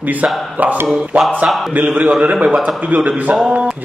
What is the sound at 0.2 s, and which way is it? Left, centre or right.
A man's voice, right.